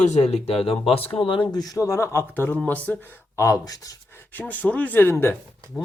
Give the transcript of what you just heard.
Özelliklerden baskın olanın güçlü olana aktarılması almıştır. Şimdi soru üzerinde.